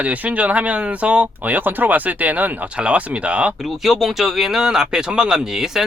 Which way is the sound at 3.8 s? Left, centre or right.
Centre.